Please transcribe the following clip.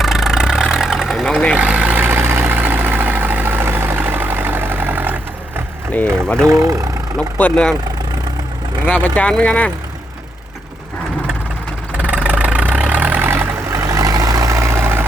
ไอ้น้องเน่ นี่มาดู น้องเปิ้ลนะ ระดับอาจารย์เหมือนกันนะ